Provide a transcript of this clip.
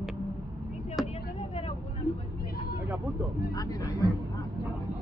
En teoría debe haber alguna nuestra. Venga, punto. Ah, mira, ahí hay una.